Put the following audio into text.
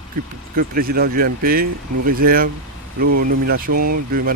Que prézidan du UMP nou rézèrv lor nominasion de